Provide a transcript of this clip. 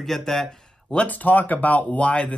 Forget that. Let's talk about why this